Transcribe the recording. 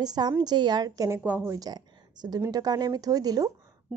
চাম যে ইয়াৰ কেনেকুৱা হৈ যায়। চ' 2 মিনিটৰ কাৰণে আমি থৈ দিলোঁ।